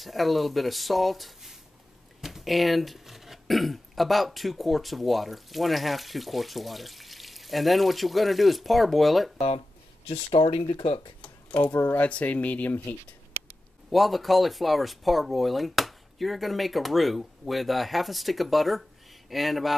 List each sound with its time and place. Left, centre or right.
0.0 s speech: centre
11.1 s a sound: left
11.9 s speech: left
13.8 s speech: centre